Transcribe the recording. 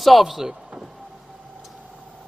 Officer.